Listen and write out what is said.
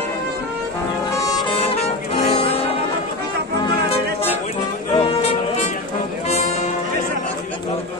Poquito a poco la derecha.